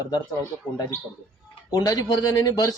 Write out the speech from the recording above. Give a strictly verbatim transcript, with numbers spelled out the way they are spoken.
सरदारचं नाव होतं कोंडाजी फर्जंद. कोंडाजी फर्जंद यांनी भर.